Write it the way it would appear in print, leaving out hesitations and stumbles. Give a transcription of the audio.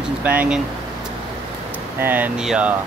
Engine's banging, and the